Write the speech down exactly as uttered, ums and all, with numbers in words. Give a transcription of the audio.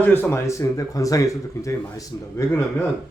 에서 많이 쓰는데 관상에서도 굉장히 많이 씁니다. 왜 그러냐면.